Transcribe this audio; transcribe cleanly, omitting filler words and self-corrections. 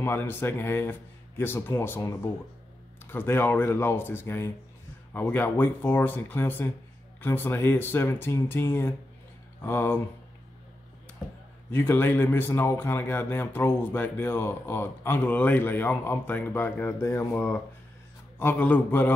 Out in the second half, get some points on the board because they already lost this game. We got Wake Forest and Clemson. Clemson ahead 17-10. Ukulele missing all kind of goddamn throws back there. Uncle Lele, I'm thinking about goddamn Uncle Luke. But